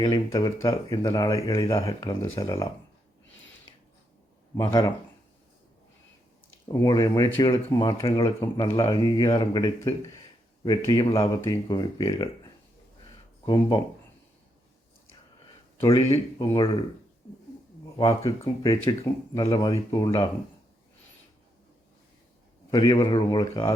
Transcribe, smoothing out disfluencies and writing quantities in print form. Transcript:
தவிர்த்தால் இந்த நாளை எளிதாக கடந்து செல்லலாம். மகரம், உங்களுடைய முயற்சிகளுக்கும் மாற்றங்களுக்கும் நல்ல அங்கீகாரம் கிடைத்து வெற்றியும் லாபத்தையும் குவிப்பீர்கள். கும்பம், தொழிலில் உங்கள் வாக்குக்கும் பேச்சுக்கும் நல்ல மதிப்பு உண்டாகும். பெரியவர்கள் உங்களுக்கு.